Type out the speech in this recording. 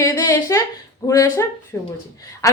খেয়ে দিয়ে এসে ঘুরে এসে শুয়ে পড়েছি। আর।